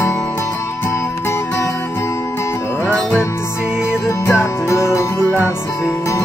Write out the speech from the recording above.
I went to see the doctor of philosophy.